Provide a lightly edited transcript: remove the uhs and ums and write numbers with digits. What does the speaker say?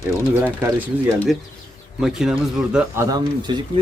Onu veren kardeşimiz geldi. Makinamız burada. Adam çocuk ne?